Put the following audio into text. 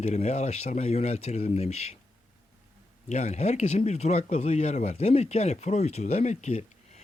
Araştırmaya yöneltirdim demiş. Yani herkesin bir durakladığı yer var. Demek ki yani Freud'u demek ki.